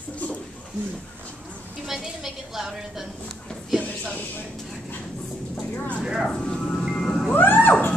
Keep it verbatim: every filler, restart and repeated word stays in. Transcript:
You might need to make it louder than the other songs were. You're on. Yeah. Woo!